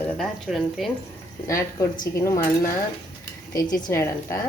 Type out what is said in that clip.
కదా చూడండి ఫ్రెండ్స్, నాటుకోడి చికెన్ మా అన్న తెచ్చిచ్చినాడంట.